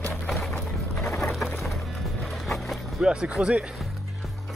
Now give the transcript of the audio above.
Oula, c'est creusé.